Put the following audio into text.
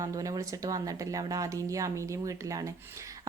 നന്ദുവിനെ വിളിച്ചിട്ട് വന്നിട്ടില്ല. അവിടെ ആദീന്റെയും ആമീന്റെയും വീട്ടിലാണ്.